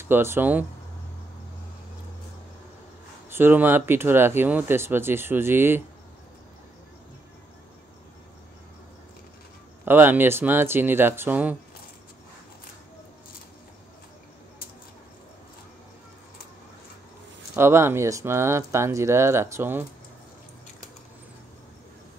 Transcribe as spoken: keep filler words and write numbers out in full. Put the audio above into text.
गर्छौँ। सुरुमा पिठो राख्यौँ, त्यसपछि सुजी। अब हामी यसमा चिनी राख्छौँ। अब हामी यसमा पानजिरा राख्छौँ।